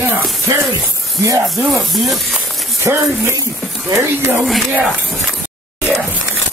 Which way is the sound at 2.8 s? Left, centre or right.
Right.